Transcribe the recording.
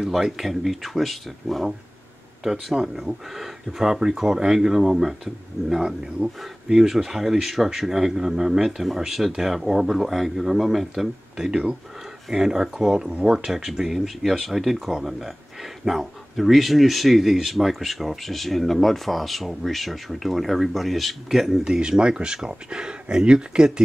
Light can be twisted. Well, that's not new. The property called angular momentum, not new. Beams with highly structured angular momentum are said to have orbital angular momentum. They do. And are called vortex beams. Yes, I did call them that. Now, the reason you see these microscopes is in the mud fossil research we're doing, everybody is getting these microscopes. And you could get